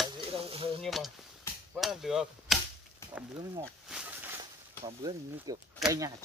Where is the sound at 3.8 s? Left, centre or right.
Centre.